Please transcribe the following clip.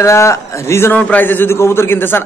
Reasonable প্রাইসে যদি কবুতর কিনতে চান।